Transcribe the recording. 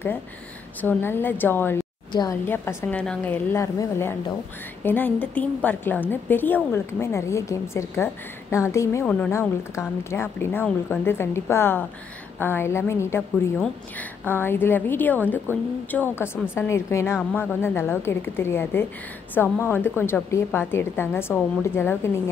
So நல்ல ஜாலியாக பசங்க நாங்கள் எல்லாருமே விளையாண்டோம். ஏன்னா இந்த தீம் பார்க்கில் வந்து பெரியவங்களுக்குமே நிறைய கேம்ஸ் இருக்குது. நான் அதையுமே ஒன்று ஒன்றா உங்களுக்கு காமிக்கிறேன். அப்படின்னா உங்களுக்கு வந்து கண்டிப்பாக எல்லாமே நீட்டாக புரியும். இதில் வீடியோ வந்து கொஞ்சம் கசமசான்னு இருக்கும். ஏன்னா அம்மாவுக்கு வந்து அந்த அளவுக்கு எடுக்க தெரியாது. ஸோ அம்மா வந்து கொஞ்சம் அப்படியே பார்த்து எடுத்தாங்க. ஸோ முடிஞ்ச அளவுக்கு நீங்கள்